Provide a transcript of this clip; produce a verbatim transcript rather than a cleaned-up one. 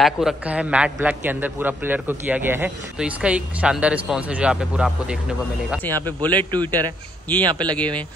Black को रखा है, मैट ब्लैक के अंदर पूरा प्लेयर को किया गया है। तो इसका एक शानदार रिस्पॉन्स है जो यहाँ पे पूरा आपको देखने को मिलेगा। यहाँ पे बुलेट ट्विटर है, ये यहाँ पे लगे हुए हैं।